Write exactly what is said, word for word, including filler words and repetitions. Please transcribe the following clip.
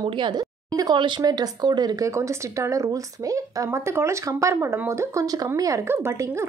முடியாது. இந்த காலேஜுமே dress code இருக்குது, கொஞ்சம் ஸ்ட்ரிக்டான ரூல்ஸுமே மற்ற காலேஜ் கம்பேர் பண்ணும்போது கொஞ்சம் கம்மியாக இருக்குது. பட் இங்கே.